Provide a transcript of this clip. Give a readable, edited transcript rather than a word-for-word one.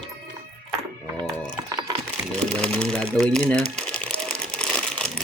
Oh, ganun yung gagawin nyo na.